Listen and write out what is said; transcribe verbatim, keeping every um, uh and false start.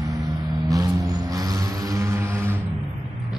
(no speech)